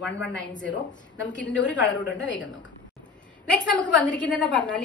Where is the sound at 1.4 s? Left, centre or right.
Left.